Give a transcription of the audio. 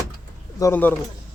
തുറന്നു തുറന്നു.